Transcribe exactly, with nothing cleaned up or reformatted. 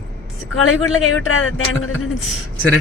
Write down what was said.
கொலை கூட கை விட்டுறாத தேன் கூட நினைச்சு. சரி.